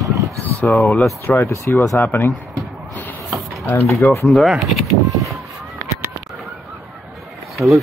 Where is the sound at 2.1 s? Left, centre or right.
Left.